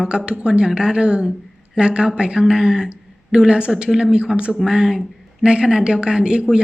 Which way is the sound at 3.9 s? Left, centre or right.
Centre.